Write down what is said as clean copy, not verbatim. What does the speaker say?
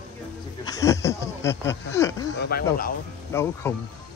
Bán lậu. Đâu khùng.